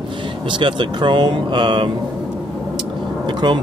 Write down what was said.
It's got the chrome